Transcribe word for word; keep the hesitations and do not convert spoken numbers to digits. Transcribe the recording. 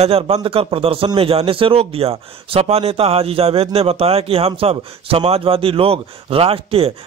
नजरबंद कर प्रदर्शन में जाने से रोक दिया। सपा नेता हाजी जावेद ने बताया कि हम सब समाजवादी लोग राष्ट्रीय।